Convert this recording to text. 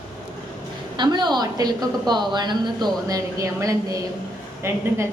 നമ്മൾ ഹോട്ടലിലേക്കൊക്കെ പോകണം എന്ന് തോന്നുകയാണെങ്കിൽ നമ്മൾ എന്ത് ചെയ്യും? രണ്ടും.